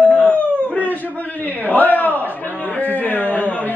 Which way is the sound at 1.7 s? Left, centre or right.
Left.